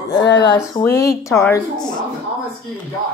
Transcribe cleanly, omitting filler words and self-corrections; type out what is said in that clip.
I got sweet tarts. I'm a skinny guy.